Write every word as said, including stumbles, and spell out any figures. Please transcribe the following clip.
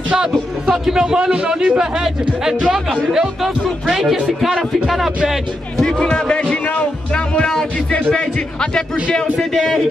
Só que meu mano, meu nível é red, é droga, eu danço break, esse cara fica na bad. Fico na bad não, na moral que cê pede, até porque é o C D R.